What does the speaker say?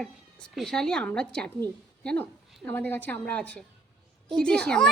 Specially আমড়ার চাটনি, জানো আমাদের কাছে আমরা আছে, বিদেশি আমরা।